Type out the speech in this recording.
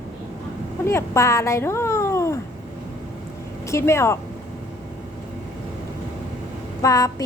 เขาเรียกปลาอะไรเนาะ คิดไม่ออก ปลาปี